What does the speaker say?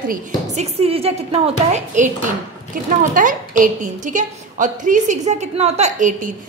3, 6 3 कितना होता है 18, कितना होता है 18, ठीक है। और 3 6 कितना होता है 18।